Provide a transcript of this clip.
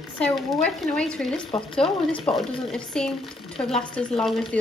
So we're working our way through this bottle. This bottle doesn't seem to have lasted as long as the